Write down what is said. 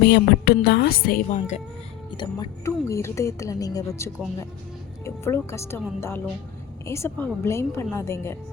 மட்டும்தான் செய்வாங்க. இதை மட்டும் உங்கள் இருதயத்தில் நீங்கள் வச்சுக்கோங்க. எவ்வளோ கஷ்டம் வந்தாலும் ஏசப்பாவை ப்ளேம் பண்ணாதீங்க.